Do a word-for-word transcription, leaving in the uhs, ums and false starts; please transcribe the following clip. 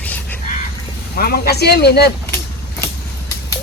मामा कशी आहे मेहनत?